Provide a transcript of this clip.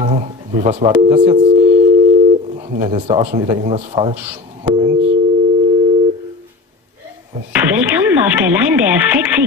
Wie, was war das jetzt? Ne, das ist da auch schon wieder irgendwas falsch. Moment. Willkommen auf der Line der Sexy.